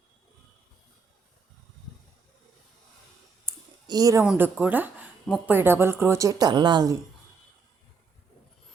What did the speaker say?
ఈ రౌండ్ కూడా 30 double crochet అల్లాలి.